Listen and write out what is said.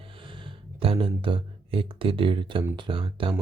त्यानंतर 1 ते 1.5 चमचा त्यामध्ये.